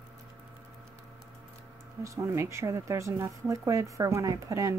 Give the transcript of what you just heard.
I just want to make sure that there's enough liquid for when I put in